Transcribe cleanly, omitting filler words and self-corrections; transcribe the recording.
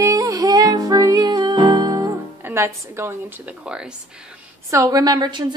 Here for you. And that's going into the chorus. So remember, transition.